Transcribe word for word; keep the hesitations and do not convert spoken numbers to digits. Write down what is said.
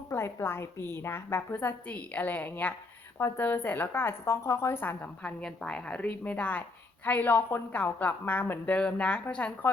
ปลายปลายปีนะ แบบพฤศจิอะไรอย่างเงี้ย พอเจอเสร็จแล้วก็อาจจะต้องค่อยๆสานสัมพันธ์กันไปค่ะ รีบไม่ได้ ใครรอคนเก่ากลับมาเหมือนเดิมนะ เพราะฉะนั้น